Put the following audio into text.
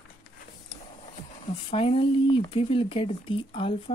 Now finally we will get the alpha.